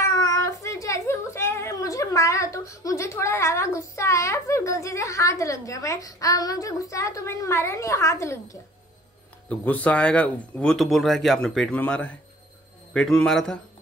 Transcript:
फिर जैसे उसे मुझे मारा तो मुझे थोड़ा ज़्यादा गुस्सा आया, फिर गलती से हाथ लग गया। मुझे गुस्सा आया तो मैंने मारा नहीं, हाथ लग गया। तो गुस्सा आएगा, वो तो बोल रहा है कि आपने पेट में मारा है, पेट में मारा था।